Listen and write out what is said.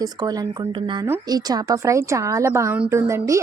చేసుకోవాలనుకుంటున్నాను. ఈ చేప ఫ్రై చాలా బాగుంటుందండి.